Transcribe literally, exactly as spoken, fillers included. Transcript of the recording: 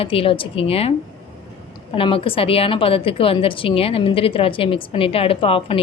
தீயில வச்சுக்கிங்க. இப்போ நமக்கு சரியான பதத்துக்கு வந்துருச்சுங்க. இந்த முந்திரி திராட்சையை மிக்ஸ் பண்ணிவிட்டு அடுப்பை ஆஃப் பண்ணி.